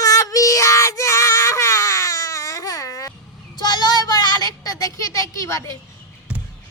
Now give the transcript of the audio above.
চলো এবার আরেকটা দেখি এটা কি বাদে।